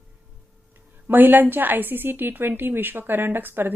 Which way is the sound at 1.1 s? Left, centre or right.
Right.